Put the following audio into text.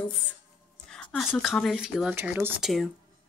Also comment if you love turtles too.